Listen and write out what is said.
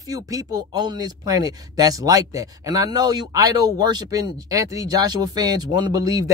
Few people on this planet that's like that. And I know you idol worshiping Anthony Joshua fans want to believe that.